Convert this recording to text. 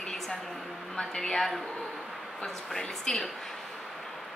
Utilizan un material o cosas por el estilo.